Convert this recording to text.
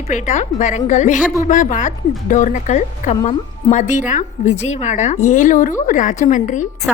Peta, Warangal, Mahabubabad, Dornakal, Khammam, Madhira, Vijayawada, Eluru, Rajahmundry.